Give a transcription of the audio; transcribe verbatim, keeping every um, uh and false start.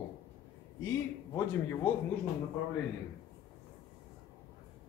И водим его в нужном направлении.